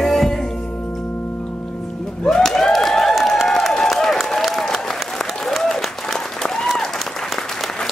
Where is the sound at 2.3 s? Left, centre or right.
Centre.